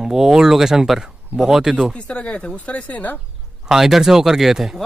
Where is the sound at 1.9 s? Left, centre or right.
Left.